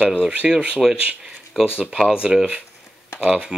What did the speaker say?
Side of the receiver switch goes to the positive of